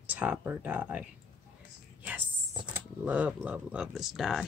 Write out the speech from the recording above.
Topper die. Yes. Love, love, love this die.